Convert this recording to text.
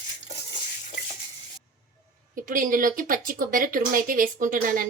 ఇప్పుడు ఇందులోకి పచ్చి కొబ్బరి తురుము అయితే వేసుకుంటున్నానండి.